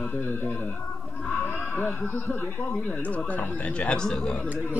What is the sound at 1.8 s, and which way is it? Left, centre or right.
Speech, left.